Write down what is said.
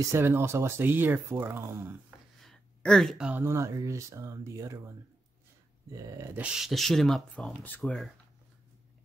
Also was the year for Urge, no, not Urge, the other one, the shoot 'em up from Square.